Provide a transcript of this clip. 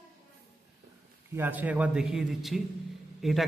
কি আছে একবার দেখিয়ে দিচ্ছি। এটা।